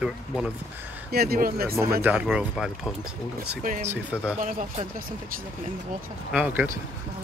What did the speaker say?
One of Yeah, they were on this side, Mum and Dad were over by the pond. We'll go and see if they're there. One of our friends got some pictures of them in the water. Oh, good.